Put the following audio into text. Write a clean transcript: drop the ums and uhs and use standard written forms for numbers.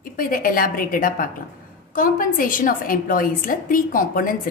இப்போ இதை எலாபரேட்டடாக பார்க்கலாம். Compensation of எம்ப்ளாயீஸில் 3 components.